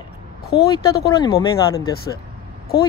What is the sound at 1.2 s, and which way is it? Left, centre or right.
Speech, centre.